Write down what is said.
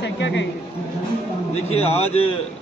क्या कहेंगे? देखिए, आज